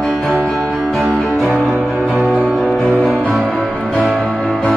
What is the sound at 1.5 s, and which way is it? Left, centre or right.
Music, right.